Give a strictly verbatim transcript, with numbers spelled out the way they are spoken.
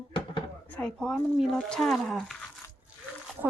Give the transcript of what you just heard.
ใส่เพราะมันมีรสชาติค่ะ